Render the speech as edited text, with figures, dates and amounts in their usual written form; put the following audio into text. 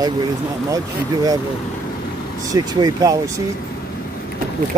Where there's not much. You do have a six-way power seat with